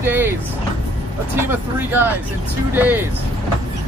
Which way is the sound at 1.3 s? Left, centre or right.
Centre.